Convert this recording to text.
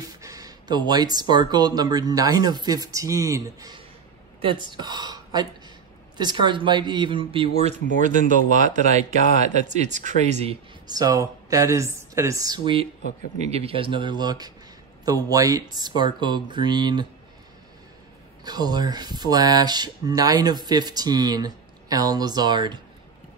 The white sparkle, number 9 of 15. That's, oh, this card might even be worth more than the lot that I got. It's crazy. So that is sweet. Okay, I'm gonna give you guys another look. The white sparkle green color flash, 9 of 15, Allen Lazard.